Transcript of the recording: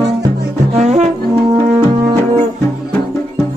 (no speech)